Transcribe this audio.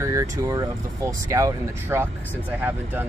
Tour of the full Scout in the truck, since I haven't done